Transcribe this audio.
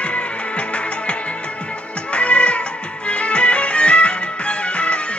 (no speech)